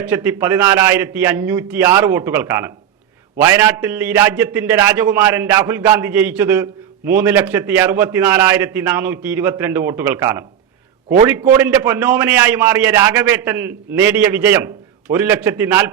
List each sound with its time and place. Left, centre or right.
0.0 s a man's voice: centre